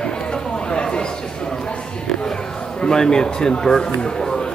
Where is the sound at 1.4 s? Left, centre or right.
Centre.